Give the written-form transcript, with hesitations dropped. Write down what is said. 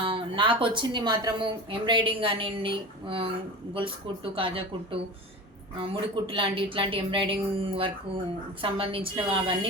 నాకు వచ్చింది మాత్రము ఎంబ్రాయిడింగ్ కానివ్వండి, గొలుసు కుట్టు, కాజా కుట్టు, ముడి కుట్టు లాంటి ఇట్లాంటి ఎంబ్రాయిడింగ్ వర్క్ సంబంధించిన అవన్నీ.